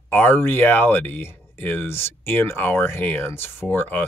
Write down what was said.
Our reality is in our hands for us.